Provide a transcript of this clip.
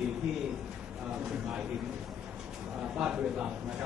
ที่ หมายถึง บ้านเรือนเรานะครับ